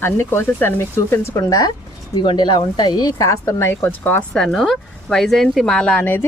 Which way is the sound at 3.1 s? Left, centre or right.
Left.